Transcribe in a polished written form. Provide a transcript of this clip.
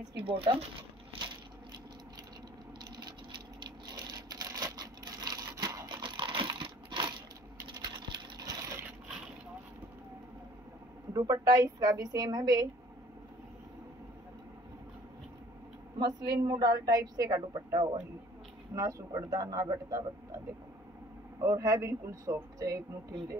इसकी बॉटम। दुपट्टा इसका भी सेम है बे, muslin modal type से का दुपट्टा हुआ ही, ना सुकड़दा ना घटता बढ़ता देखो, और है बिल्कुल सॉफ्ट, चाहे एक मुट्ठी में ले।